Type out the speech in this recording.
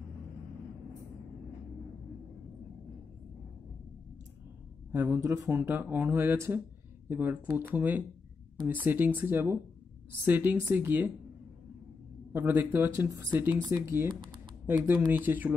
হ্যাঁ বন্ধুরা, ফোনটা অন হয়ে গেছে। এবার প্রথমে আমি সেটিংসে যাব। সেটিংসে গিয়ে আপনারা দেখতে পাচ্ছেন, সেটিংসে গিয়ে একদম নিচে চলে।